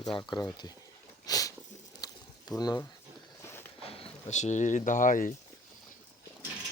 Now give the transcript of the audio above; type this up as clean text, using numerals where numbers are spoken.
का 11 होते पूर्ण, अशी 10 आहे.